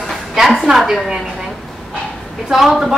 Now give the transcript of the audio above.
That's not doing anything. It's all at the